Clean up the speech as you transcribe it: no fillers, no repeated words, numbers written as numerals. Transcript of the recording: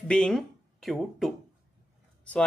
Being Q2. So